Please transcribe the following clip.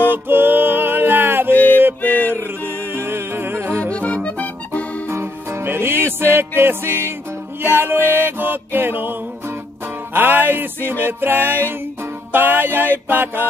Con la de perder. Me dice que sí, ya luego que no. Ay, si me traen pa' allá y pa' acá.